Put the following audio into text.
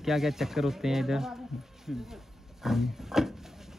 क्या क्या चक्कर होते हैं इधर।